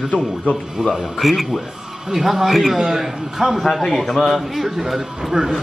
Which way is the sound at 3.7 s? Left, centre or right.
Centre.